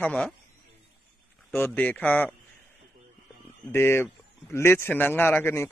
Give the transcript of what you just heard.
Khama. To de kha de let sena ngara gani.